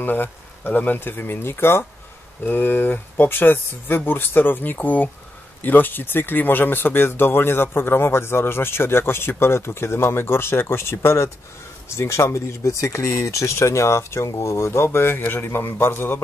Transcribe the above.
Elementy wymiennika. Poprzez wybór w sterowniku ilości cykli możemy sobie dowolnie zaprogramować w zależności od jakości peletu. Kiedy mamy gorszej jakości pelet, zwiększamy liczbę cykli czyszczenia w ciągu doby. Jeżeli mamy bardzo